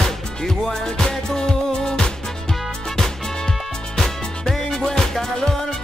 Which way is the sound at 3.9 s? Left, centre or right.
Centre.